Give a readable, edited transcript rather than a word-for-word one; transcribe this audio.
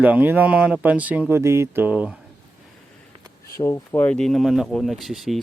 Lang, yun ang mga napansin ko dito. So far, di naman ako nagsisisi.